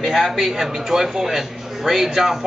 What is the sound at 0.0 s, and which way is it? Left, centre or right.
A man's voice, centre.